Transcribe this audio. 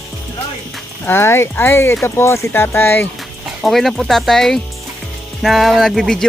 Ay, ito po si tatay. Okay lang po, tatay, na nagbibideo.